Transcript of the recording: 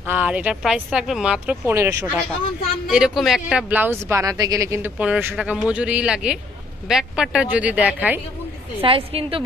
আর এটার প্রাইস থাকবে মাত্র 1500 টাকা। এরকম একটা ব্লাউজ বানাতে গেলে কিন্তু 1500 টাকা মজুরিই লাগে। ব্যাক পার্টটা যদি দেখাই, সাইজ কিন্তু।